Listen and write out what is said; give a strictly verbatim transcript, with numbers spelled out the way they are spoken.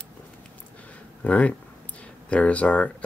All right, there is our